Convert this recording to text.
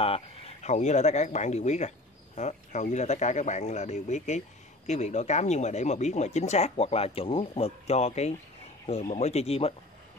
Hầu như là tất cả các bạn đều biết rồi. Đó, hầu như là tất cả các bạn là đều biết cái việc đổi cám, nhưng mà để mà biết mà chính xác hoặc là chuẩn mực cho cái người mà mới chơi chim á.